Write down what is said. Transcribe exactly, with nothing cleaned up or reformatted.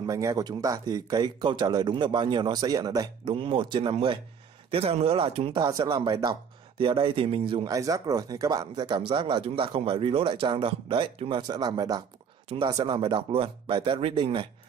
Bài nghe của chúng ta thì cái câu trả lời đúng được bao nhiêu nó sẽ hiện ở đây, đúng một trên năm mươi. Tiếp theo nữa là chúng ta sẽ làm bài đọc. Thì ở đây thì mình dùng Ajax rồi thì các bạn sẽ cảm giác là chúng ta không phải reload lại trang đâu. Đấy, chúng ta sẽ làm bài đọc, chúng ta sẽ làm bài đọc luôn, bài test reading này.